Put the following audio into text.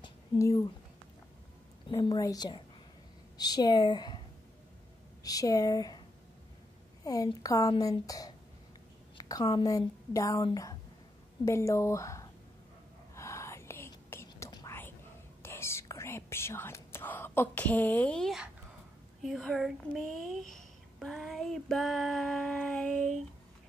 New memorizer. Share, share, and comment down below. Link into my description. Okay, you heard me. Bye bye.